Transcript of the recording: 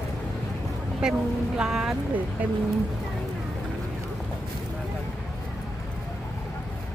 เป็นร้านหรือเป็น